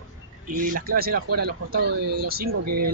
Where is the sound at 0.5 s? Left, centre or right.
Right.